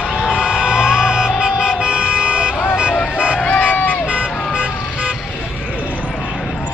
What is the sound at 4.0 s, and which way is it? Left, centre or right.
Vehicle, right.